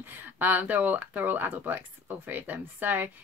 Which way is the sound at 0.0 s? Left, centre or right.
Right.